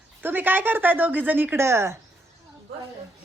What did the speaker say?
तुम्ही काय करताय दोघी जण इकडं?